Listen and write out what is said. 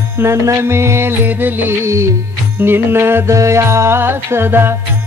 ನನ್ನ ಮೇಲಿರಲಿ, ನಿನ್ನ ದಯಾ ಸದಾ.